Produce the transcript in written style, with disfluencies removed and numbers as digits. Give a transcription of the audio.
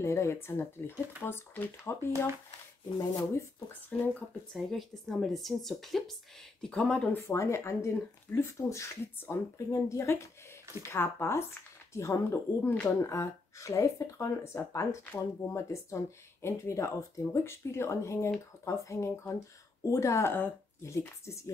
Leider jetzt natürlich nicht rausgeholt, habe ich ja in meiner Weavebox drinnen gehabt. Ich zeige euch das nochmal. Das sind so Clips, die kann man dann vorne an den Lüftungsschlitz anbringen direkt. Die K-Bars, die haben da oben dann eine Schleife dran, also ein Band dran, wo man das dann entweder auf dem Rückspiegel draufhängen kann oder ihr legt das